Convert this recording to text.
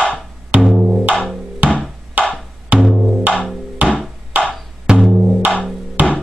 (no speech)